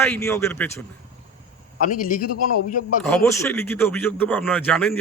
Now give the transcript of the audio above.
এই নিয়োগের পেছনে। আপনি কি লিখিত কোনো অভিযোগ বা অবশ্যই লিখিত অভিযোগ দেবো। আপনারা জানেন।